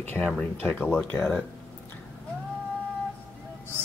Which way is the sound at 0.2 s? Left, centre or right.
Left.